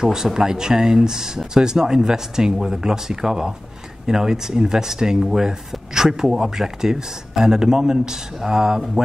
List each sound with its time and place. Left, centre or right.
0.0 s speech: centre